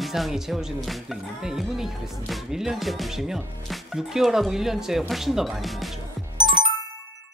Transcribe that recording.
이상이 채워지는 분들도 있는데 이분이 그랬습니다. 지금 1년째 보시면 6개월하고 1년째 훨씬 더 많이 났죠.